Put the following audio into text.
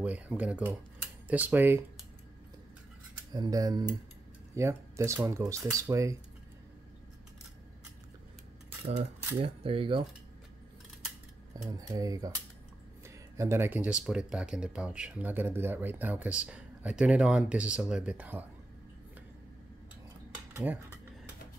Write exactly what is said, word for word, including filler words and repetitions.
Way. I'm gonna go this way, and then yeah, this one goes this way. Uh, yeah, there you go. And here you go. And then I can just put it back in the pouch. I'm not gonna do that right now 'cause I turn it on, this is a little bit hot. Yeah.